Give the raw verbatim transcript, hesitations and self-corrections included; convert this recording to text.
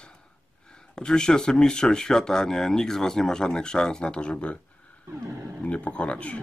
Oczywiście jestem mistrzem świata, nie? Nikt z was nie ma żadnych szans na to, żeby mnie pokonać.